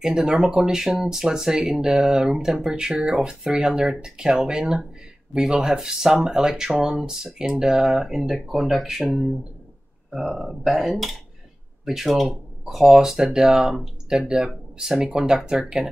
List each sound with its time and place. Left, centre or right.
0.0 s speech: centre